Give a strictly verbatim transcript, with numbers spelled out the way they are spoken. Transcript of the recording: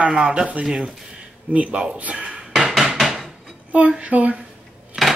I'll definitely do meatballs. For sure.